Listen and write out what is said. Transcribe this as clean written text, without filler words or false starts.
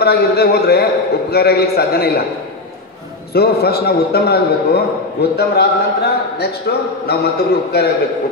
ಇರದೆ ಹೋದರೆ ಉಪಕಾರ ಆಗ್ಲಿಕ್ಕೆ ಸಾಧ್ಯನೇ ಇಲ್ಲ. ಸೊ ಫಸ್ಟ್ ನಾವು ಉತ್ತಮರಾಗಬೇಕು. ಉತ್ತಮರಾದ ನಂತರ ನೆಕ್ಸ್ಟು ನಾವು ಮತ್ತೊಬ್ರು ಉಪಕಾರ ಆಗಬೇಕು.